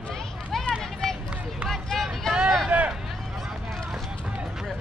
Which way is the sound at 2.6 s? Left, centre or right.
Right.